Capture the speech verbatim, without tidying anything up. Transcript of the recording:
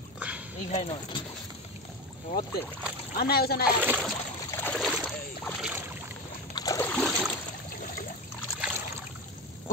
এই ভাই নয় অর্ধেক আর নাই ওসব নাই।